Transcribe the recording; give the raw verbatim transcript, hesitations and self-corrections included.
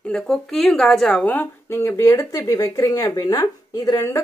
இந்த கொக்கியும் காஜாவும் நீங்கள் இப்படி எடுத்து இப்படி வைக்கிறீங்க அப்படின்னா இது ரெண்டும்.